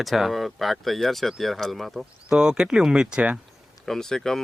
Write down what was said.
પાક તૈયાર છે અત્યારે હાલમાં તો. તો કેટલી ઉમ્મીદ છે? કમસે કમ.